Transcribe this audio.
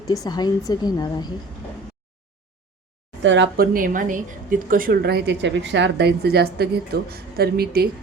ते 6 इंच घेणार आहे. तर आपण नेमाने जितकं शोल्डर आहे त्याच्यापेक्षा अर्धा इंच जास्त घेतो. तर मी ते.